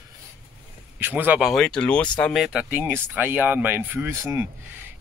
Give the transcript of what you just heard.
Ich muss aber heute los damit. Das Ding ist 3 Jahre an meinen Füßen.